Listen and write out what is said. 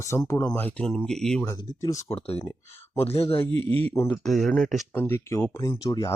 ಸಂಪೂರ್ಣ ಮಾಹಿತಿನ ನಿಮಗೆ ಈ ವಿಡಿಯೋದಲ್ಲಿ ತಿಳಿಸ್ಕೊಡ್ತಾ ಇದ್ದೀನಿ. ಮೊದಲನೇದಾಗಿ ಈ ಒಂದು ಎರಡನೇ ಟೆಸ್ಟ್ ಪಂದ್ಯಕ್ಕೆ ಓಪನಿಂಗ್ ಜೋಡಿ.